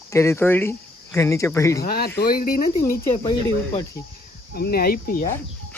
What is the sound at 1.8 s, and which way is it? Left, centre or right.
Speech, left.